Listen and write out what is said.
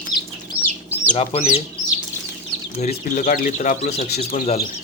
तर आपण हे घरीच पिल्लं काढली तर आपलं सक्सेस पण झालं.